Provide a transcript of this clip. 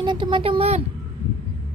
Teman-teman.